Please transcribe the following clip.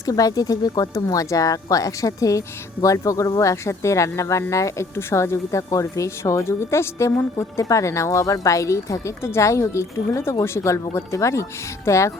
আজকে বাড়িতে থাকবে কত মজা, একসাথে গল্প করব, একসাথে রান্না বান্নার একটু সহযোগিতা করবে। সহযোগিতা তেমন করতে পারে না, ও আবার বাইরেই থাকে। তো যাই হোক, একটু হলেও তো বসে গল্প করতে পারি। তো এখন।